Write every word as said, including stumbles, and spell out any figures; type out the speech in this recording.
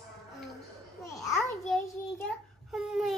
Mẹ ơi, gì gì đó. Không.